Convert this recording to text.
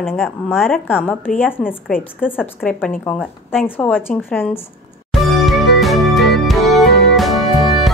பண்ணுங்கள். மறக்காமல் பிரியாஸ் நிஸ்கிரைப்ஸ்க்கு சப்ஸ்கிரைப் பண்ணிக்கோங்க. Thanks for வாட்சிங் ஃப்ரெண்ட்ஸ்.